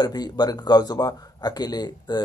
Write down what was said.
भी बर्ग गावजुमा अकेले।